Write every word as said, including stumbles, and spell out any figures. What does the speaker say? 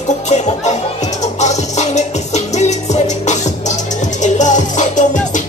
Camo, uh, from Argentina, it's a military issue. And love said don't mix.